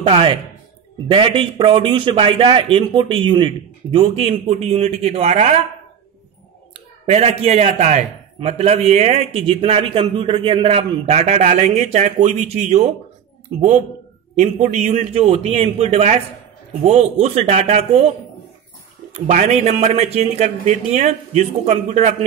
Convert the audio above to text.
होता है। That is produced by the input unit, जो कि इनपुट यूनिट के द्वारा पैदा किया जाता है। मतलब ये है कि जितना भी कंप्यूटर के अंदर आप डाटा डालेंगे, चाहे कोई भी चीज हो, वो इनपुट यूनिट जो होती है, इनपुट डिवाइस, वो उस डाटा को बाइनरी नंबर में चेंज कर देती हैं, जिसको कंप्यूटर अपने।